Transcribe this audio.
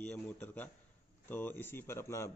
है मोटर का। तो इसी पर अपना।